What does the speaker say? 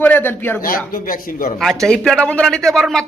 করে দেন পেয়ারগুলো। একদম ভ্যাকসিন করানো। আচ্ছা, এই পেয়ারটা বন্ধুরা নিতে পারেন।